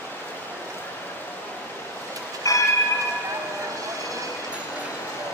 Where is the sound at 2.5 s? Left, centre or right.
Left.